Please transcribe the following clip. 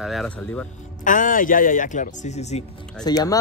De Ara Saldívar. Ah, ya, claro. Sí. Se llama.